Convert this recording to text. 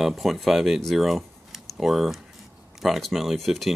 0.580 or approximately 15.